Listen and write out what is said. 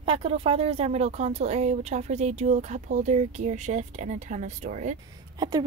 Back a little farther is our middle console area, which offers a dual cup holder, gear shift, and a ton of storage. At the